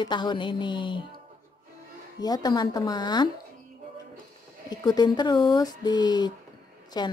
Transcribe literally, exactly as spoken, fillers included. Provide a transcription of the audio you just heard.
Tahun ini. Ya teman-teman, ikutin terus di channel.